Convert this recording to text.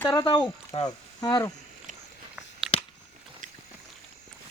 તરત આવું. સારું. સારું.